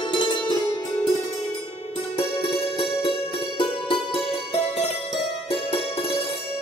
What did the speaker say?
(no speech)